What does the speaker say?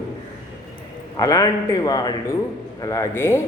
అలాంటి వాళ్ళు అలాగే.